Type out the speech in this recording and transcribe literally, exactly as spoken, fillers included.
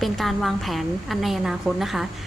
เป็นการวางแผนอันในอนาคตนะคะ